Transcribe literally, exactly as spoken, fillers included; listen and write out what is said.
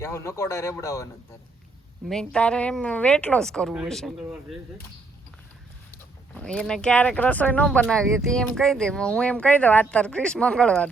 કે હાવ નકોડા રેબડાવાના તારે. મેં તારે એમ વેટ લોસ કરવું હશે. એને ક્યારેક રસોઈ ન બનાવીએ તો એમ કહી દે, હું એમ કહી દઉં આજ તાર ક્રિશ મંગળવાર.